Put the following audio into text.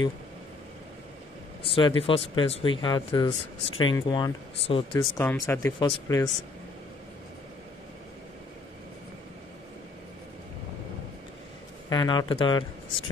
So at the first place we have this string 1, so this comes at the first place, and after that string.